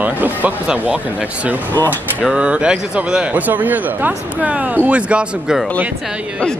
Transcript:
Who the fuck was I walking next to? Ugh. The exit's over there. What's over here though? Gossip Girl. Who is Gossip Girl? Can't tell you.